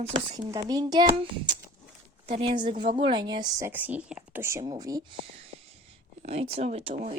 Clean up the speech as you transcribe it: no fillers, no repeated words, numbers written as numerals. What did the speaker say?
Francuskim dubbingiem. Ten język w ogóle nie jest sexy, jak to się mówi. No i co by tu mówić?